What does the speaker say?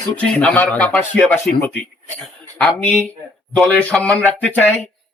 আমার কাপাসিয়াবাসীর প্রতি আমি দলের সম্মান রাখতে চাই।